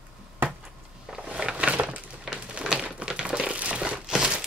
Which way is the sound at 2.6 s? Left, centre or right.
Centre.